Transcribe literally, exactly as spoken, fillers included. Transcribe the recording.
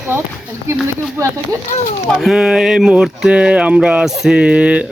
হ্যাঁ, এই মুহূর্তে আমরা আছি।